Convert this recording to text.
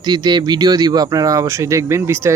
Video দিব, আপনারা অবশ্যই দেখবেন বিস্তারিত।